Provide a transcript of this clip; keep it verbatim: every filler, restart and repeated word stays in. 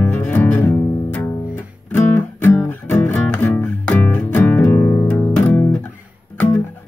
(no speech)